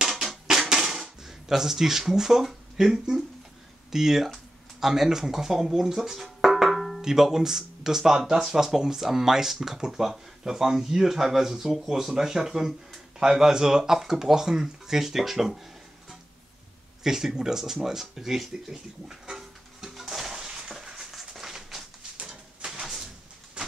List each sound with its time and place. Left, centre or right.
0.1 s drum: centre
0.5 s a sound: centre
3.9 s speech: centre
6.5 s music: centre
7.0 s speech: centre
17.0 s speech: centre
17.8 s a sound: centre
22.2 s bird: right
22.7 s a sound: centre